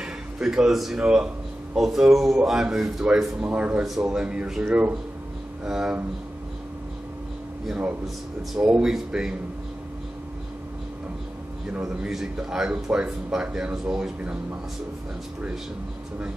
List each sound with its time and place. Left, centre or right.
0.0 s speech: centre
3.8 s speech: centre
5.7 s speech: centre
8.4 s speech: centre
11.6 s speech: centre